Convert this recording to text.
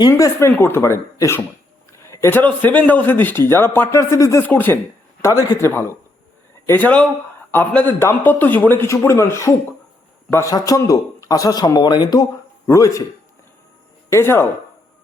Investment করতে পারেন এ সময়। এছাড়াও সেভেন্থ হাউসের দৃষ্টি, যারা পার্টনারশিপ বিজনেস করছেন তাদের ক্ষেত্রে ভালো। এছাড়াও আপনাদের দাম্পত্য জীবনে কিছু পরিমাণ সুখ বা স্বাচ্ছন্দ্য আসার সম্ভাবনা কিন্তু রয়েছে। এছাড়াও